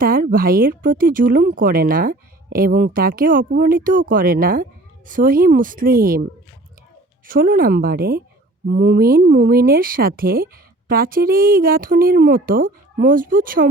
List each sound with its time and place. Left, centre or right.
0.0 s speech: right
7.3 s speech: right